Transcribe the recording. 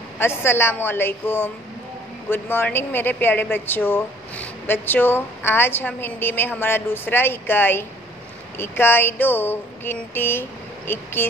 अस्सलामुअलैकुम, good morning मेरे प्यारे बच्चों। बच्चों, आज हम हिंदी में हमारा दूसरा इकाई, इकाई 2, गिनती 21।